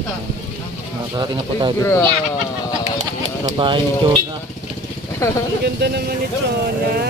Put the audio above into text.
Nakarating na po tayo dito. Sa bahay ni Chona. Ang ganda naman ni Chona.